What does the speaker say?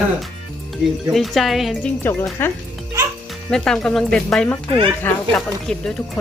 จิ้งจก ดีใจเห็นจิ้งจกเหรอคะ แม่ตามกำลังเด็ดใบมะกรูดค่ะเอากลับอังกฤษด้วยทุกคน